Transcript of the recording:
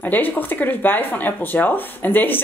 Maar deze kocht ik er dus bij van Apple zelf. En deze